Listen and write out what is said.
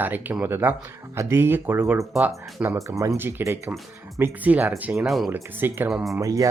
அரைக்கும் போது தான் அதிக கொழுகொழுப்பாக நமக்கு மஞ்சி கிடைக்கும். மிக்சியில் அரைச்சிங்கன்னா உங்களுக்கு சீக்கிரமாக மையாக.